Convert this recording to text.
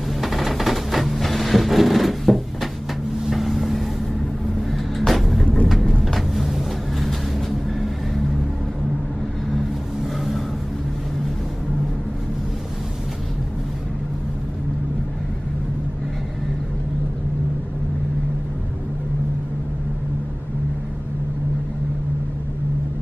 (no speech)